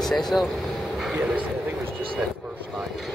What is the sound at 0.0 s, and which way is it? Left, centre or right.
Speech, centre.